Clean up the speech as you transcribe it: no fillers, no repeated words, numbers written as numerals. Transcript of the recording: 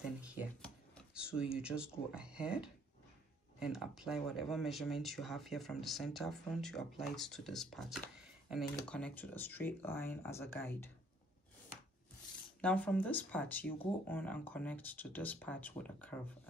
Then here. So you just go ahead and apply whatever measurement you have here from the center front, you apply it to this part, and then you connect to the straight line as a guide. Now from this part, you go on and connect to this part with a curve.